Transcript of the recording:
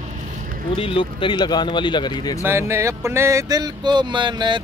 पूरी लुक तेरी लगान वाली लग रही है। मैंने अपने दिल को मैंने।